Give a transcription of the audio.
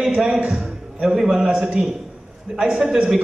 Thank everyone as a team. I said this because.